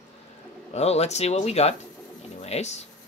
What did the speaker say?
Well, let's see what we got. Anyways.